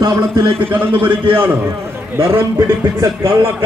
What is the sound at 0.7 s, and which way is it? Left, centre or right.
A man's voice, right.